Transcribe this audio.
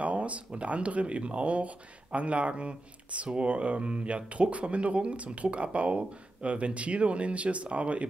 Aus, unter anderem eben auch Anlagen zur Druckverminderung, zum Druckabbau, Ventile und ähnliches, aber eben